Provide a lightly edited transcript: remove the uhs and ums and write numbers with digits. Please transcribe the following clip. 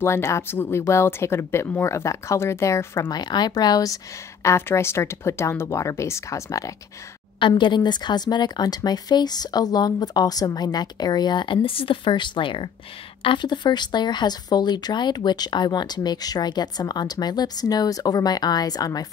blend absolutely well, take out a bit more of that color there from my eyebrows after I start to put down the water-based cosmetic. I'm getting this cosmetic onto my face along with also my neck area, and this is the first layer. After the first layer has fully dried, which I want to make sure I get some onto my lips, nose, over my eyes, on my